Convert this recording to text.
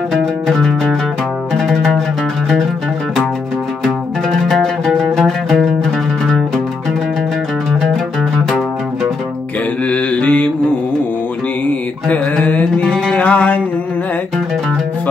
كلموني تاني عنك.